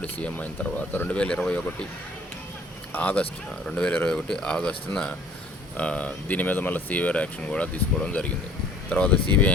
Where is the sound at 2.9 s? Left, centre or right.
Left.